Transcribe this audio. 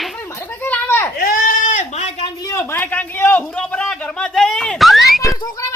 છોકરી મારે કઈ કઈ લાવે? એ my કાંગલીઓ, my કાંગલીઓ, હુરો પરા ઘરમાં જઈને. અલ્યા પણ છોકરા.